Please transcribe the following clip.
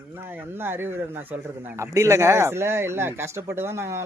என்ன அறிவுரை நான் சொல்றது? நான் அப்படி இல்லைங்க. வயசுல இல்ல கஷ்டப்பட்டு தான் நாங்கள்.